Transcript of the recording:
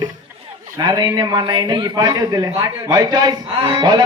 నారాయణ మా నాయన ఈ పాట వద్దులే. My choice.